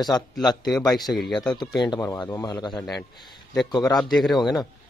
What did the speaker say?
साथ लाते हुए बाइक से गिर गया था, तो पेंट मरवा दूंगा मैं हल्का सा डेंट। देखो अगर आप देख रहे होंगे ना।